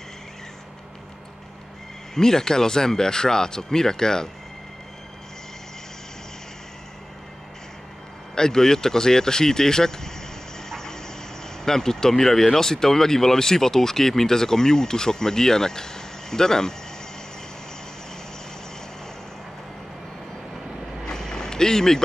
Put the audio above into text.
Mire kell az ember, srácok? Mire kell? Egyből jöttek az értesítések. Nem tudtam mire vélni. Azt hittem, hogy megint valami szivatós kép, mint ezek a Mewtwo-sok, meg ilyenek. De nem. Így még.